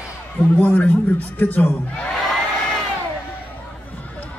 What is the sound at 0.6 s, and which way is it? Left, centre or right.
A man's voice, centre.